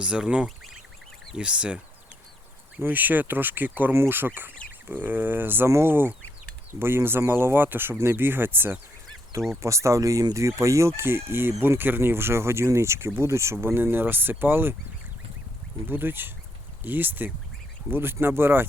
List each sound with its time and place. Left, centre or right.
0.0 s speech: centre
0.4 s speech: centre
1.4 s speech: centre
2.8 s speech: right
9.6 s speech: right
15.9 s speech: right